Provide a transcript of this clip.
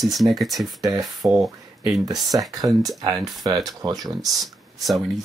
Is negative, therefore, in the second and third quadrants. So we need